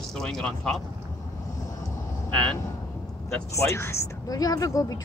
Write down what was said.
Throwing it on top. And that's twice. Don't you have to go between?